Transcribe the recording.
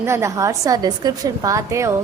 அந்த Hotstar description பார்த்தே.